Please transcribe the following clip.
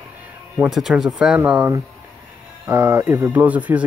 Once it turns the fan on, if it blows the fuse